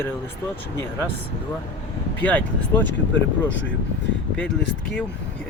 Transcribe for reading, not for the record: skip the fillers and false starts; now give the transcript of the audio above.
Листочки, ні, раз, два, п'ять листочків, перепрошую, п'ять листків.